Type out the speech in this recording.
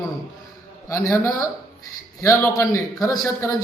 म्हणून. आणि ह्या लोकांनी खरंच शेतकऱ्यांची.